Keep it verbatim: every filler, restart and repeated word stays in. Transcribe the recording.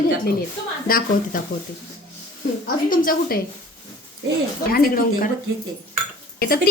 घेतलेली आहेत. दाखवते दाखवते. अजून तुमचा कुठे आहे? आणि इकडं ओंकार. तर.